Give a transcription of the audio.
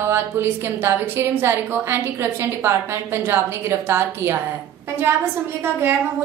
Police के मुताबिक शीरीं मज़ारी को anti corruption department Punjab ने गिरफ्तार किया है। पंजाब असम्बली का गैर मामूली।